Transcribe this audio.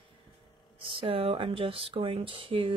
So I'm just going to